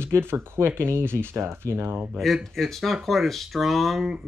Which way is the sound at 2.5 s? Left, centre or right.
Centre.